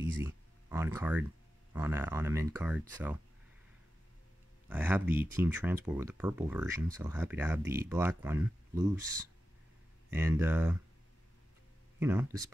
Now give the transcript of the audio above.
Easy on card, on a mint card. So I have the Team Transport with the purple version, so happy to have the black one loose. And you know, this.